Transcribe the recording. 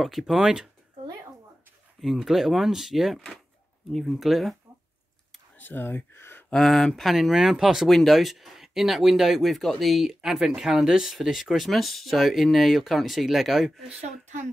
Occupied. Glitter ones. In glitter ones, yeah. Even glitter. So, panning round past the windows. In that window, we've got the advent calendars for this Christmas. So in there, you'll currently see Lego.